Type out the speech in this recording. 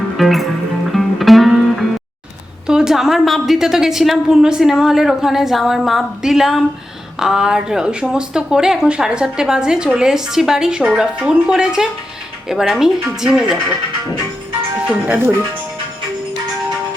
তো জামার মাপ দিতে তো গেছিলাম পূর্ণ সিনেমা হলের ওখানে, জামার মাপ দিলাম আর ওই সমস্ত করে এখন 4:30 বাজে, চলে এসেছি বাড়ি। সৌরভ ফোন করেছে, এবার আমি জিমে যাব। ফোনটা ধরি।